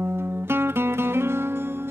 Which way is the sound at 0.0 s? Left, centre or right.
Right.